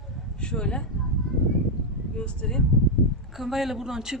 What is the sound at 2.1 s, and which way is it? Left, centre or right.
Speech, centre.